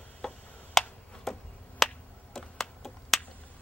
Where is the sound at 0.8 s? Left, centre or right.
Centre.